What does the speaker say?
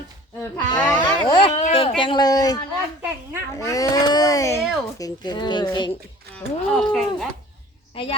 เออค่ะ เออเก่งจังเลย เก่งอ่ะ เอ้ยเก่งเก่งเก่งเก่ง เก่งนะ ให้ย